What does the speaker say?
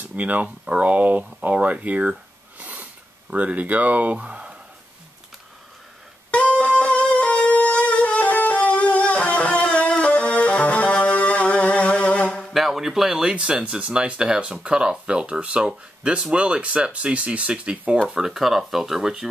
You know, are all right here, ready to go. Now, when you're playing Leadsense, it's nice to have some cutoff filters. So this will accept CC64 for the cutoff filter, which you